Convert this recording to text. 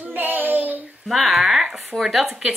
Nee. Maar voordat de kids